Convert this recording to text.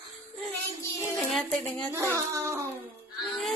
Thank you. Nangatag, nangatag. No.